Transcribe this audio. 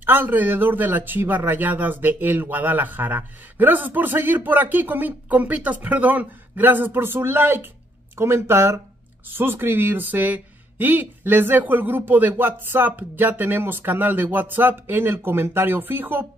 Alrededor de las Chivas Rayadas de el Guadalajara. Gracias por seguir por aquí, compitas, perdón. Gracias por su like, comentar, suscribirse. Y les dejo el grupo de WhatsApp. Ya tenemos canal de WhatsApp en el comentario fijo.